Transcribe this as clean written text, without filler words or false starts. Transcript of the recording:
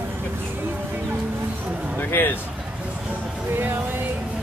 They're his. Really?